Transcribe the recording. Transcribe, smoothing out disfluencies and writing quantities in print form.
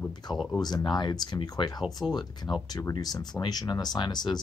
Would be called ozonides can be quite helpful. It can help to reduce inflammation in the sinuses.